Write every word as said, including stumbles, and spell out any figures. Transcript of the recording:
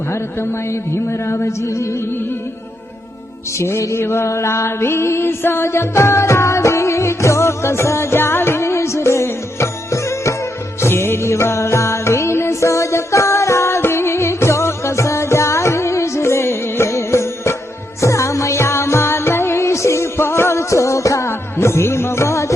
ભારતમય ભીમરાવજી. શેરી વળાવી, સજ કરાવી, ચોક સજાવીશ રે. શેરી વળાવીને સજ કરાવી, ચોક સજાવીશ રે. સામયામાં લઈ શ્રીફળ ચોખા ભીમ.